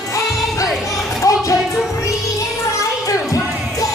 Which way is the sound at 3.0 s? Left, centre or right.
Left.